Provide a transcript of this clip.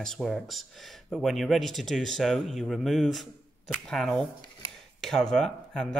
SWorkz. But when you're ready to do so, you remove the panel cover, and